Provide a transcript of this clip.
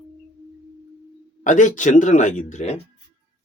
ಅದೇ ಚಂದ್ರನಾಗಿದ್ದರೆ.